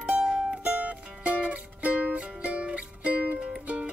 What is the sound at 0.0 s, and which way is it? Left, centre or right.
Music, right.